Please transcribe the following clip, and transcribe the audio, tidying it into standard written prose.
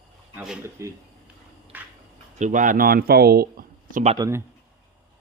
นะครับผม FC ถือว่านอนเฝ้าสมบัติตอนนี้